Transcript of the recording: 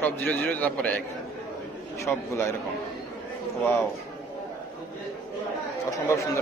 সব 0 0 তারপরে 1, সবগুলা এরকম। ওয়াও, অসম্ভব সুন্দর।